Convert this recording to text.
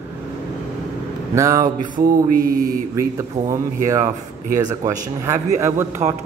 Now, before we read the poem, here's a question. Have you ever thought